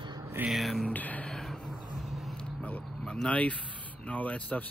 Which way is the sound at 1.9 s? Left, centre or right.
Centre.